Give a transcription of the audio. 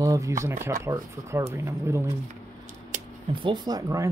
Love using a Kephart for carving and whittling. And full flat grind